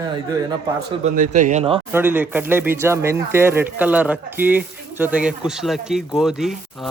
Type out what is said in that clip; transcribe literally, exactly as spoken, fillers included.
ಇದು ಏನೋ ಪಾರ್ಸಲ್ ಬಂದೈತೆ ಏನೋ ನೋಡಿ ಇಲ್ಲಿ. ಕಡಲೆ ಬೀಜ, ಮೆಂತೆ, ರೆಡ್ ಕಲರ್ ಅಕ್ಕಿ, ಜೊತೆಗೆ ಕುಸ್ಲಕ್ಕಿ, ಗೋಧಿ.